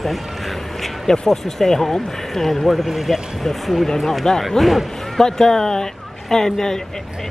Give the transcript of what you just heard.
They're forced to stay home, and where they're going to get the food and all that. Right. No, but.